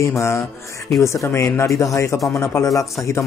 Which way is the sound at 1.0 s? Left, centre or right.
Left.